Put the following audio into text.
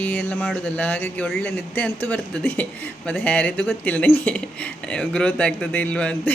ಎಲ್ಲ ಮಾಡೋದಲ್ಲ, ಹಾಗಾಗಿ ಒಳ್ಳೆ ನಿದ್ದೆ ಅಂತೂ ಬರ್ತದೆ. ಮತ್ತು ಹೇರಿದ್ದು ಗೊತ್ತಿಲ್ಲ ನನಗೆ ಗ್ರೋತ್ ಆಗ್ತದೆ ಇಲ್ವಾ ಅಂತ.